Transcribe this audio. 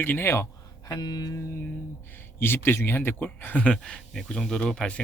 해요. 한 20대 중에 한 대꼴? 네, 그 정도로 발생.